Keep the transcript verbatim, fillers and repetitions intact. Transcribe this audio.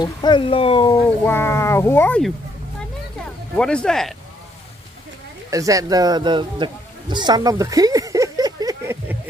Hello. Wow. Who are you? What is that? Is that the the the, the son of the king?